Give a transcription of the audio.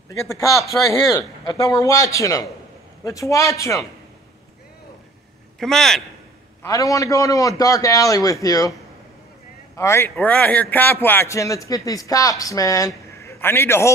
They got the cops right here. I thought we were watching them. Let's watch them. Come on. I don't want to go into a dark alley with you. All right, we're out here cop watching. Let's get these cops, man. I need to hold.